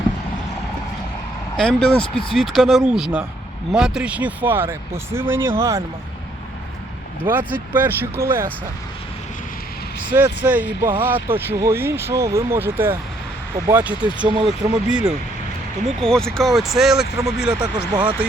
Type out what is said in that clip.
Ambulance підсвітка наружна, матричні фари, посилені гальма, 21 колеса. Все це і багато чого іншого ви можете побачити в цьому електромобілі. Тому, кого цікавить цей електромобіль, а також багато